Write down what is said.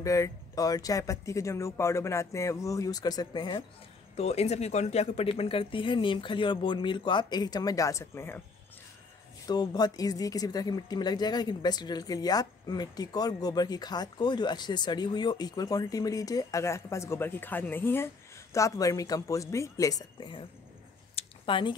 और चाय पत्ती के जो हम लोग पाउडर बनाते हैं वो यूज़ कर सकते हैं। तो इन सब की क्वान्टिटी आपके ऊपर डिपेंड करती है। नीम खली और बोन मील को आप एक एक चम्मच डाल सकते हैं। तो बहुत ईजिली किसी भी तरह की मिट्टी में लग जाएगा, लेकिन बेस्ट रिजल्ट के लिए आप मिट्टी को और गोबर की खाद को जो अच्छे से सड़ी हुई हो इक्वल क्वांटिटी में लीजिए। अगर आपके पास गोबर की खाद नहीं है तो आप वर्मी कंपोस्ट भी ले सकते हैं। पानी।